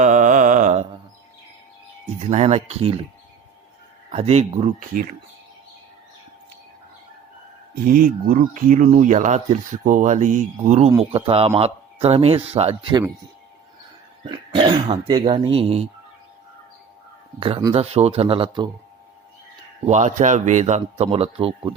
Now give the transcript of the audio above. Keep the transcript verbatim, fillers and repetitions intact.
ఇది నాయన కీలు, అదే గురు కీలు. ఈ గురు కీలును ఎలా తెలుసుకోవాలి? గురుముఖత మాత్రమే సాధ్యం ఇది. అంతేగాని గ్రంథ శోధనలతో, వాచా వేదాంతములతో కుదరదు.